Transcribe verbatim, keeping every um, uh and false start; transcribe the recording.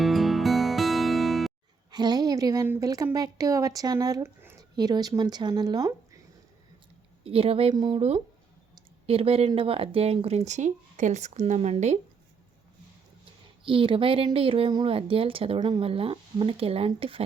Hello everyone, welcome back to our channel. ఈరోజు మన ఛానల్లో ఇరవై మూడు ఇరవై రెండవ అధ్యాయం గురించి తెలుసుకుందామండి. ఈ ఇరవై రెండు ఇరవై మూడు అధ్యాయాలు చదవడం వల్ల మనకి ఎలాంటి ఫలితం?